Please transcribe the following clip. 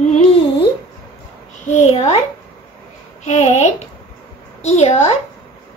Knee, hair, head, ear.